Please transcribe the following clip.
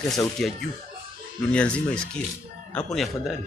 Sauti ya juu, dunia nzima isikie. Hapo ni afadhali.